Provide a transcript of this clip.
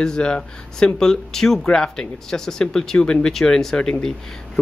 Is simple tube grafting. It's just a simple tube in which you're inserting the